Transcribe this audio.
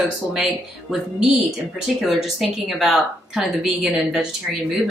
Folks will make with meat in particular, just thinking about kind of the vegan and vegetarian movement.